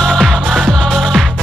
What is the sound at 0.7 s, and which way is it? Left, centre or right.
Music, centre.